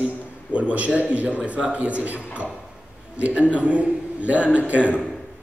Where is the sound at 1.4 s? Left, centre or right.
Right.